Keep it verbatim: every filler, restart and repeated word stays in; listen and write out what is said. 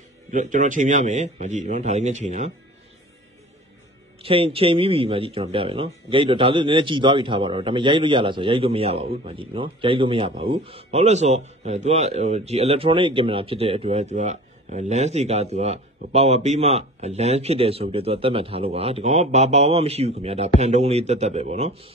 ကျွန်တော်ချိန်ပြမယ်။မကြည့်ကျွန်တော်ဒါလေးနဲ့ချိန်တာချိန်ချိန်ပြီးပြီမကြည့်ကျွန်တော်ပြမယ်နော်။အကဲတော့ဒါလေးနည်းနည်းကြည်သွားပြီထားပါတော့။ဒါပေမဲ့ရိုက်လို့ရလားဆိုရိုက်လို့မရပါဘူး။မကြည့်နော်ရိုက်လို့မရပါဘူး။ဘာလို့လဲဆိုတော့အဲသူကဒီ electronic camera ဖြစ်တဲ့အတွက်သူက lens တွေကသူက power ပေးမှ lens ဖြစ်တယ်ဆိုပြီးတော့သူကသတ်မှတ်ထားလို့ပါ။ဒီကောင်ကဘာ power မှမရှိဘူးခင်ဗျာ။ဒါဖန်တုံးလေးသက်သက်ပဲပေါ့နော်။